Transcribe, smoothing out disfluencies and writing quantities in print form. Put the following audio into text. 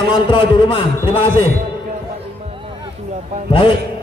Ngontrol di rumah. Terima kasih. Baik.